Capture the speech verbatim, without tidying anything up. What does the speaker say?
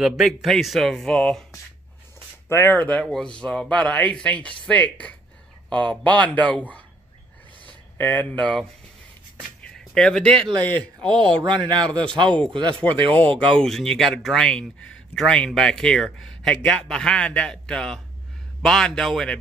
A big piece of uh, there that was uh, about an eighth inch thick uh, Bondo, and uh, evidently oil running out of this hole, because that's where the oil goes, and you got a drain drain back here, had got behind that uh, Bondo and it.